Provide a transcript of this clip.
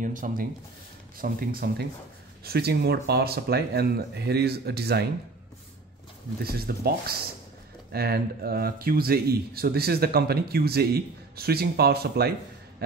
Something something something switching mode power supply, and here is a design. This is the box and QJE. So this is the company QJE switching power supply.